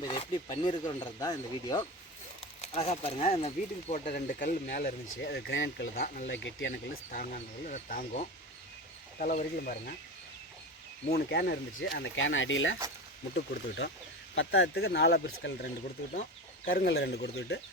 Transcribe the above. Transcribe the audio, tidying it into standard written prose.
இது எப்படி பண்ணியிருக்கிறோன்றது தான் இந்த வீடியோ. அழகாக பாருங்கள். இந்த வீட்டுக்கு போட்ட 2 கல் மேலே இருந்துச்சு. அது கிரானைட் கல் தான், நல்லா கெட்டியான கல், ஸ்ட்ராங்கான கல், அதை தாங்கும். தலை வரைக்கும் பாருங்கள், 3 கேன் இருந்துச்சு. அந்த கேனை அடியில் முட்டு கொடுத்துக்கிட்டோம். பத்தாயிரத்துக்கு 4 பெருசு கல் 2 கொடுத்துக்கிட்டோம், கருங்கல் 2 கொடுத்துக்கிட்டு.